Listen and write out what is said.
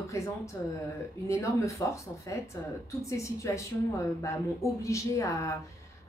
Représente une énorme force en fait. Toutes ces situations m'ont obligée à